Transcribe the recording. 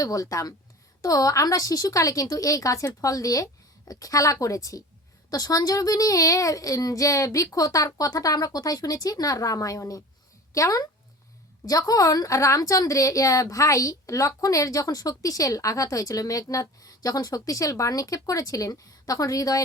বলতাম। তো আমরা শিশুকালে কিন্তু এই গাছের ফল দিয়ে খেলা করেছি। তো সঞ্জীবনী যে বৃক্ষ, তার কথাটা আমরা কোথায় শুনেছি না রামায়ণে। কেমন? যখন রামচন্দ্রের ভাই লক্ষ্মণের যখন শক্তিশাল আঘাত হয়েছিল, মেঘনাথ যখন শক্তিশাল বাণ নিক্ষেপ করেছিলেন, তখন হৃদয়ের